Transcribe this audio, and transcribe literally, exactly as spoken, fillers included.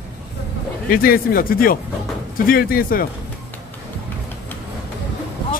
일 등 했습니다. 드디어. 드디어 일 등 했어요.